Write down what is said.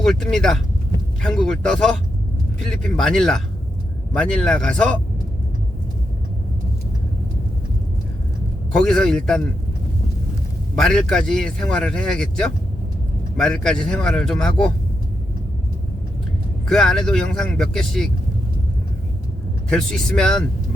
한국을 뜹니다. 한국을 떠서 필리핀 마닐라 가서 거기서 일단 말일까지 생활을 해야겠죠. 말일까지 생활을 좀 하고 그 안에도 영상 몇 개씩 될 수 있으면.